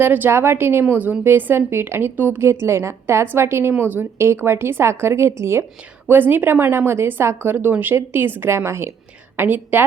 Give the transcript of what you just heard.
तर ज्या वाटीने मोजून बेसन पीठ आणि तूप घेतलंय ना, त्याच वाटीने मोजून एक वाटी साखर घेतली आहे. वजनी प्रमाणामध्ये साखर 230 ग्रॅम आहे आणि त्या